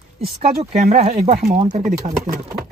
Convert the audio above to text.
इसका जो कैमरा है एक बार हम ऑन करके दिखा देते हैं आपको।